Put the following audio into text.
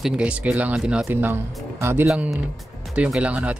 Din guys, kailangan din natin ng di lang ito yung kailangan natin.